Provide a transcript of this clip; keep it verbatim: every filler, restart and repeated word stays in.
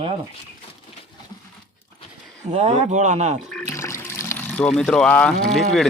હાલો. જય ભોળાનાથ. જો મિત્રો, આ લિક્વિડ.